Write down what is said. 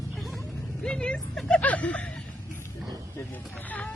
Deniz.